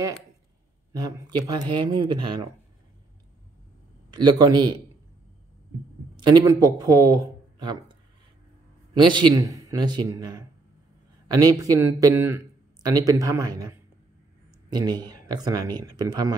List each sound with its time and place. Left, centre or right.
0.9 s speech: centre
4.1 s speech: centre
6.1 s speech: centre